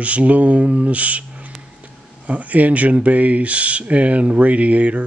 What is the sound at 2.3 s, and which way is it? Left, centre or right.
Speech, right.